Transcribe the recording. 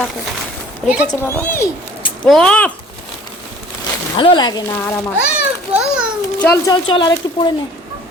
রাখো, রেখেছে বাবা। ও ভালো লাগে না আর আমার। চল চল চল, আর একটু পড়ে নে।